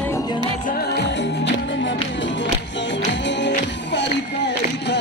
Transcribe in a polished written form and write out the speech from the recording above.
Nazar.